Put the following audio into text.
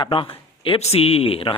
ครับเนาะ FC นะ